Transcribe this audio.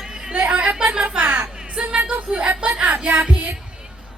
เลยเอาแอปเปิลมาฝาก ซึ่งนั่นก็คือแอปเปิลอาบยาพิษ